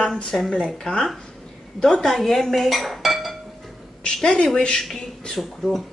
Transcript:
Szklance mleka dodajemy 4 łyżki cukru.